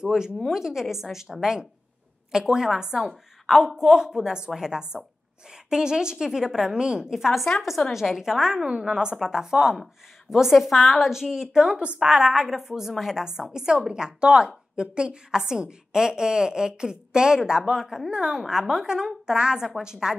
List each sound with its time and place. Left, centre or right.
0.0 s a woman's voice: centre
3.1 s a woman's voice: centre
11.1 s a woman's voice: centre
12.4 s a woman's voice: centre